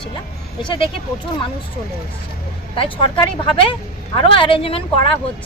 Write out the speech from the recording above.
ছিলাম, এসে দেখি প্রচুর মানুষ চলে এসেছে। তাই সরকারিভাবে আরও অ্যারেঞ্জমেন্ট করা হচ্ছে।